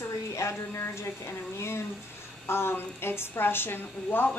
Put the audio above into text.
Adrenergic and immune expression. What